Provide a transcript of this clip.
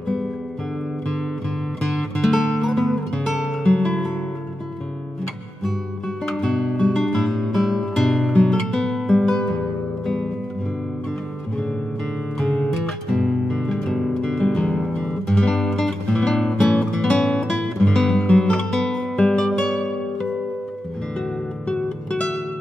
(no speech)